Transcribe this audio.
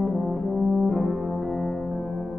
(no speech)